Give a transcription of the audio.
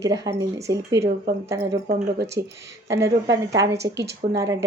విగ్రహాన్ని శిల్పి రూపం తన రూపంలోకి వచ్చి తన రూపాన్ని తానే చెక్కించుకున్నారంటే.